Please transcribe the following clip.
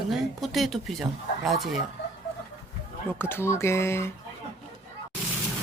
이거는 potato 피자 large예요. 이렇게 두 개.